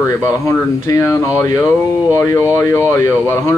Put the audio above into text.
About 110 audio, audio, audio, audio, about